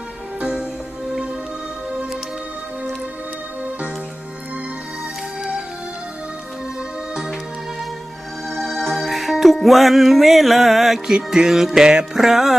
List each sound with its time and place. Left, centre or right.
0.3 s music: right
5.4 s music: centre
8.4 s music: centre